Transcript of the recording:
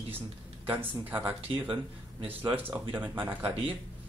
Diesen ganzen Charakteren. Und jetzt läuft es auch wieder mit meiner KD.